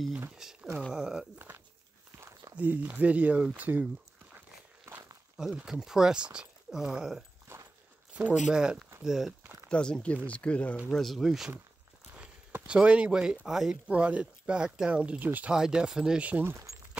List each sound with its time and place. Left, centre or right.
0.4 s speech: centre
2.5 s speech: right
5.4 s speech: centre
7.5 s dog: right
8.1 s a sound: right
8.5 s speech: centre
9.7 s speech: centre
10.9 s speech: centre
12.6 s speech: centre
13.8 s speech: centre
15.5 s speech: centre
16.4 s speech: right